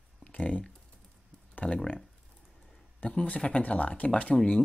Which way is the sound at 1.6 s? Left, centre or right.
Left.